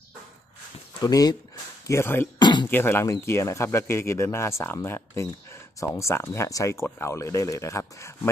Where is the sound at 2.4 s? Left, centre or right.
Left.